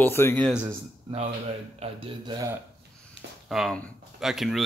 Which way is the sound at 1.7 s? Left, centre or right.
Right.